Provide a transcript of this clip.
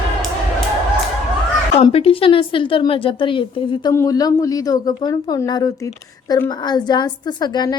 Competition असेल तर मजा तर येते. तिथं मुलं मुली दोघं पण फोडणार होती, तर जास्त सगळ्यांना.